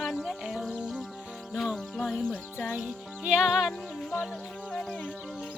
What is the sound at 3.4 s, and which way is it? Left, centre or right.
Music, centre.